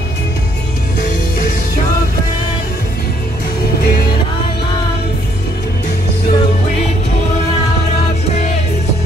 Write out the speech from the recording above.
Your breath in our lungs, so we pour out our praise.